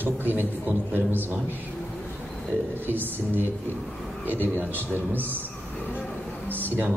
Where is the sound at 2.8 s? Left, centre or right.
Right.